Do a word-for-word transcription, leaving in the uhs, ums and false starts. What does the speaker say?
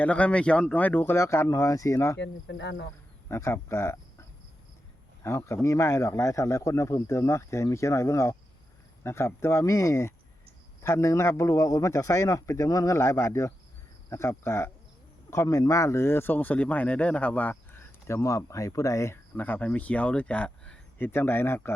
แล้วก็ไม่เขียวน้อยดูก็แล้วกันว่าจังซี่เนาะ เขียนให้เพิ่นอ่านออก นะครับก็ เอากับมีไม้ดอกหลายท่านหลายคนเนาะเพิ่มเติมเนาะจะให้มีเขียวหน่อยเบิ่งเอา นะครับ แต่ว่ามี ท่านหนึ่งนะครับบ่รู้ว่าโอนมาจากไสเนาะเป็นจำนวนเงินหลายบาทอยู่ นะครับก็ คอมเมนต์มาหรือส่งสลิปมาให้ในเด้อนะครับ ว่าจะมอบให้ผู้ใดนะครับ ให้มีเขียวหรือจะเฮ็ดจังใดนะครับก็